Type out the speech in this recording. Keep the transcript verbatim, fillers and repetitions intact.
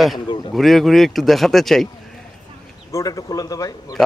ঘুরিয়ে ঘুরিয়ে একটু দেখাতে চাই। গরুটা একটু খুলুন তো ভাই।